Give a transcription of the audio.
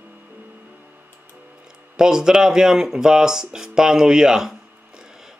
Pozdrawiam was w Panu ja.